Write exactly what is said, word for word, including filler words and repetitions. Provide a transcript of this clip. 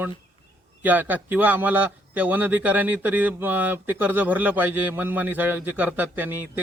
किंवा का- किंवा आम्हाला त्या वन अधिकाऱ्यांनी तरी अ, ते कर्ज भरलं पाहिजे, मनमानी सगळं जे करतात त्यांनी ते.